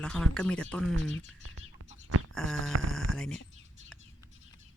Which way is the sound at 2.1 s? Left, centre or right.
Right.